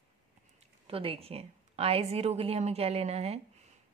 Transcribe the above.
तो देखिए, I0 के लिए हमें क्या लेना है?